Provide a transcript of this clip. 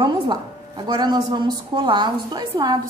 Vamos lá. Agora, nós vamos colar os dois lados.